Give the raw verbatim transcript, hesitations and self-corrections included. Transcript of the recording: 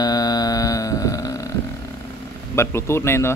Bật Bluetooth lên thôi.